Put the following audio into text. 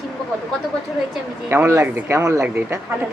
কত বছর হয়েছে আমি যে কেমন লাগছে, কেমন লাগছে এটা? ভালো।